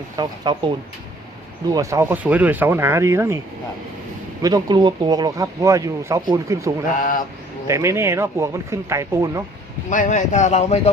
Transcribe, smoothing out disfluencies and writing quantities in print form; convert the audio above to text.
เสาปูน ดูว่าเสาก็สวยด้วยเสาหนาดีนะนี่ ครับ ไม่ต้องกลัวปลวกหรอกครับเพราะว่าอยู่เสาปูนขึ้นสูงแล้ว ครับ แต่ไม่แน่เนาะปลวกมันขึ้นไต่ปูนเนาะ ไม่ถ้าเราไม่ต้อง